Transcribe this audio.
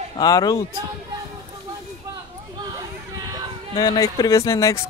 Орут. Наверное, их привезли на экскурсию.